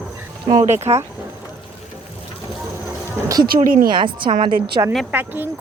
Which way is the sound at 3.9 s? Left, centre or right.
Right.